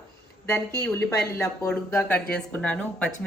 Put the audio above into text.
దానికి ఉల్లిపాయలు ఇలా పొడుగ్గా కట్ చేసుకున్నాను.